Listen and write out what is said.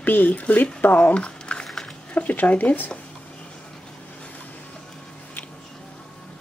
B Lip Balm. I have to try this.